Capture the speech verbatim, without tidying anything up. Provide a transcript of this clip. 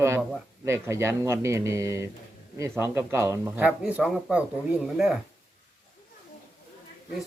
บอกว่า เลขขยันงวดนี้นี่มีสองกับเก้ามันบ่ครับ ครับมีสองกับเก้าตัววิ่งมันเด้อ มี